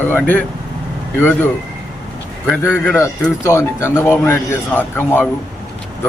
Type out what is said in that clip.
అంటే ఈరోజు ప్రజలు కూడా తెలుస్తూ ఉంది చంద్రబాబు నాయుడు చేసిన అక్రమాలు.